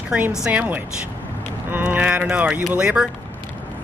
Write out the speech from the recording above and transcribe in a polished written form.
Cream sandwich. I don't know, are you a believer?